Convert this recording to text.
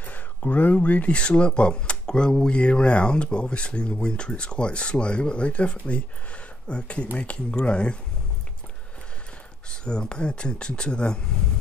Grow really slow, well, grow all year round, but obviously in the winter it's quite slow, but they definitely keep making growth. So pay attention to the